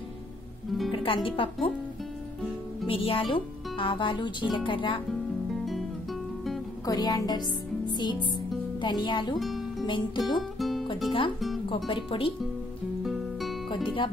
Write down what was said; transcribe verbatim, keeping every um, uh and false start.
ఇక్కడ కందిపప్పు, మిరియాలు, ఆవాలు, జీలకర్ర, కొరియాండర్స్ సీడ్స్, ధనియాలు, మెంతులు, కొద్దిగా కొబ్బరి పొడి, కొద్దిగా.